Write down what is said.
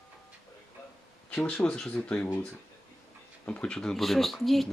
Чи лишилося щось від тої вулиці? Там хоч один будинок. Щось ні.